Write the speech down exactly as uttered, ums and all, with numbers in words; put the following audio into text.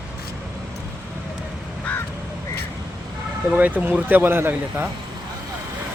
हे बघा, इथं मूर्त्या बनायला लागल्यात हा.